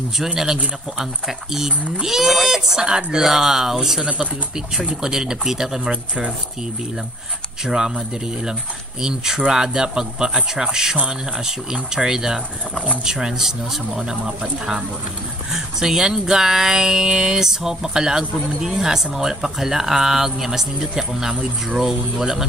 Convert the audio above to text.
Enjoy na lang yun ako ang kainit sa adlaw. So nagpa-picture di ko diri dapita kay murag Curve TV ilang drama diri, ilang entrada pagpa-attraction as you enter the entrance, no. So mao na mga pathabo nila. So yan guys, hope makalaag pud mo din ha sa mga wala pa kalaag nya. Mas nindot kung namoy drone, wala man.